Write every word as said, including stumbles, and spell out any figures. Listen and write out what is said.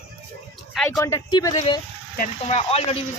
আইকনটা টিপে দেবে, যাতে তোমরা অল নোটিফিকেশন।